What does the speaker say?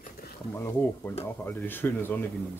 Kommen alle hoch, wollen auch alle die schöne Sonne genießen.